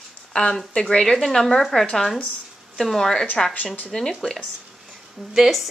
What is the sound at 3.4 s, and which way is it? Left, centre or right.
Speech, centre.